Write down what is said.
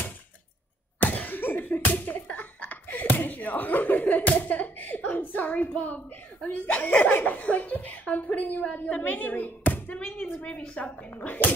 Finish it off. I'm sorry, Bob. I'm putting you out of your misery. The Minions movie sucked anyway.